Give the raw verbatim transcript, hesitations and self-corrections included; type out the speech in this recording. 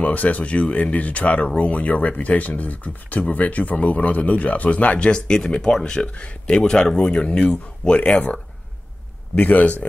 Obsessed with you and did you try to ruin your reputation to, to prevent you from moving on to a new job. So it's not just intimate partnerships. They will try to ruin your new whatever. Because